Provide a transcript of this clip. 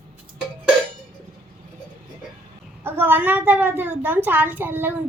ఒక 1 అవర్ తర్వాత చూద్దాం, చాలా చల్లగా ఉంటుంది.